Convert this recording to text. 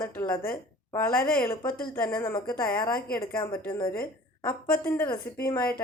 വന്നിട്ടുള്ളത് വളരെ എളുപ്പത്തിൽ തന്നെ നമുക്ക് തയ്യാറാക്കിയെടുക്കാൻ പറ്റുന്നൊരു അപ്പത്തിന്റെ റെസിപ്പിയുമായിട്ടാണ്.